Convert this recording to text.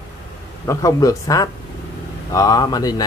Nó không được sát. Đó, màn hình này.